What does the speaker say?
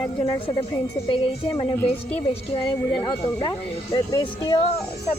একজনের সাথে ফ্রেন্ডশিপ হয়ে গেছে, মানে বেস্টি। বেস্টি মানে বুঝে নাও তোমরা। বেস্টিও সাথে।